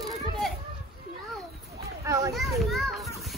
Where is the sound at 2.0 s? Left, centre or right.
Centre.